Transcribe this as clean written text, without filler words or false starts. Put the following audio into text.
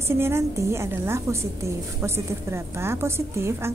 Sini nanti adalah positif. Positif berapa? Positif angka.